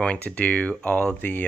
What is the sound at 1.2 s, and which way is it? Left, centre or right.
Speech, left.